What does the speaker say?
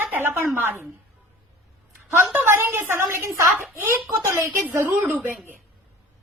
त्याला पण मारीन. हम तो मरेंगे सनम, लेकिन साथ एक को तो लेके जरूर डूबेंगे.